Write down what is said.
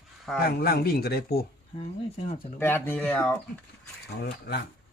ล่างวิ่งตัวใดปู หางเอ้ยใช่หอดสรุป 8นี่แล้ว เอาล่าง